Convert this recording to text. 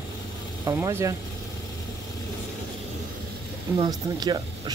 Алмазия. На станке.